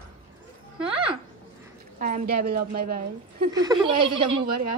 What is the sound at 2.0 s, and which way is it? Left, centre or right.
A woman's voice, right.